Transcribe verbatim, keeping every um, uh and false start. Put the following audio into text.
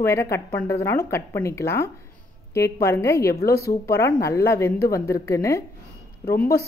ஸ்கொயராக cut பண்ணுறதுனாலும் cut பண்ணிக்கலாம். Cake பாருங்கள் எவ்வளோ சூப்பராக நல்லா வெந்து வந்திருக்குன்னு. ரொம்ப.